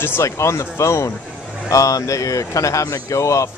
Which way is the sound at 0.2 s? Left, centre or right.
Left.